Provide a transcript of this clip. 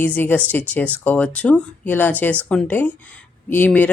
ఈజీగా స్టిచ్ చేసుకోవచ్చు. ఇలా చేసుకుంటే ఈ మిర్రర్.